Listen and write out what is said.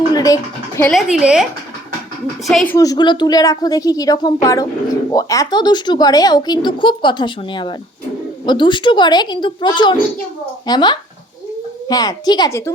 ফেলে দিলে সেই শুষগুলো তুলে রাখো, দেখি কীরকম পারো। ও এত দুষ্টু করে, ও কিন্তু খুব কথা শোনে। আবার ও দুষ্টু করে কিন্তু প্রচুর। হ্যাঁ মা, হ্যাঁ ঠিক আছে তুমি।